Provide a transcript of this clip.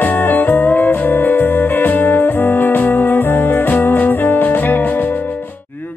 You.